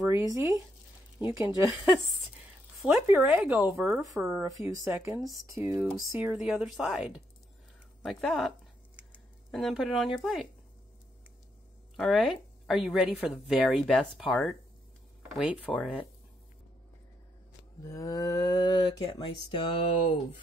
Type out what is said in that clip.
OverEZ, you can just flip your egg over for a few seconds to sear the other side, like that, and then put it on your plate. All right, are you ready for the very best part? Wait for it. Look at my stove.